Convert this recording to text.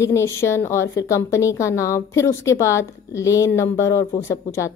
Designation और फिर company का नाम, फिर उसके बाद लेन नंबर और वो सब कुछ आता।